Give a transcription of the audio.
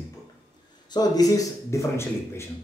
Input. So this is differential equation.